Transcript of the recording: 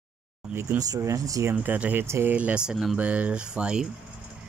अस्सलाम स्टूडेंट्स जी, हम कर रहे थे लेसन नंबर 5।